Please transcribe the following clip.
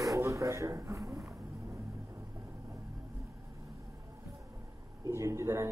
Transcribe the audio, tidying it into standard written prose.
Overpressure. Easier to do that on